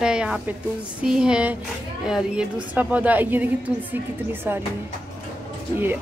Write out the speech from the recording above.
है, यहाँ पे तुलसी है और ये दूसरा पौधा, ये देखिए तुलसी कितनी सारी है ये।